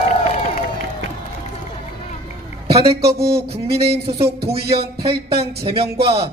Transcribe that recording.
탄핵 거부 국민의힘 소속 도의원 탈당 제명과